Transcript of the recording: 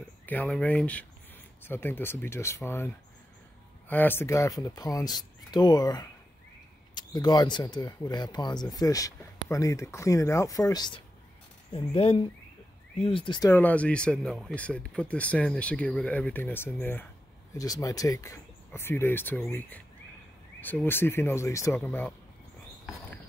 gallon range. So I think this will be just fine. I asked the guy from the pond store, the garden center where they have ponds and fish, if I need to clean it out first and then use the sterilizer. He said no. He said put this in, it should get rid of everything that's in there. It just might take a few days to a week. So we'll see if he knows what he's talking about.